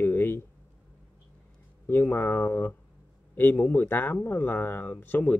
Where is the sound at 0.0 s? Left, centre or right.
Left.